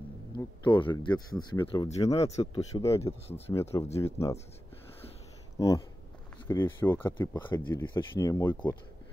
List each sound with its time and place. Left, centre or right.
0.4 s speech: centre
3.1 s speech: left
3.5 s speech: centre
5.6 s speech: centre